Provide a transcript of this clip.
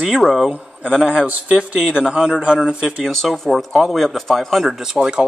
0, and then it has 50, then 100, 150, and so forth, all the way up to 500. That's why they call